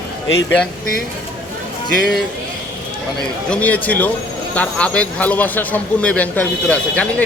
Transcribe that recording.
এই ব্যাংকটি যে মানে জমিয়েছিল তার আবেগ ভালোবাসা সম্পূর্ণ এই ব্যাংকটার ভিতরে আছে। জানি না।